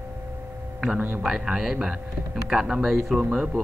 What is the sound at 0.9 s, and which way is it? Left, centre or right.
Speech, right.